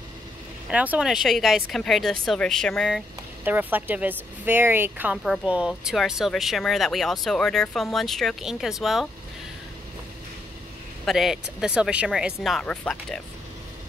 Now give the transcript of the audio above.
And I also want to show you guys, compared to the Silver Shimmer, the reflective is very comparable to our Silver Shimmer that we also order from One Stroke Ink as well. But the Silver Shimmer is not reflective.